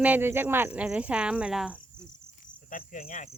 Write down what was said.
แม่ได้จักมัดได้สามไปแล้ว สตาร์ทเครื่องยาก